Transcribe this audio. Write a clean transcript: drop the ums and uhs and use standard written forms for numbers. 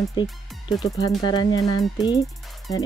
Cantik tutup hantarannya nanti. Dan